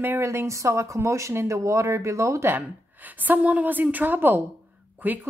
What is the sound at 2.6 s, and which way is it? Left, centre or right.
A woman's voice, right.